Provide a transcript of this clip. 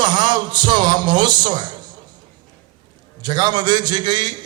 हा उत्सव, हा महोत्सव आहे. जगामध्ये जे काही.